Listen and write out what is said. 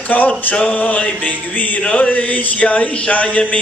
קדשו בגבורות ישע.